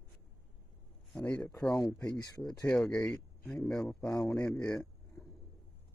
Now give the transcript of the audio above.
I need a chrome piece for the tailgate. I ain't been able to find one of them yet.